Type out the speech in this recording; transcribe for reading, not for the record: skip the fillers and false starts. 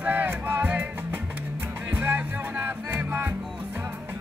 Separé, me traicionaste, Macusa.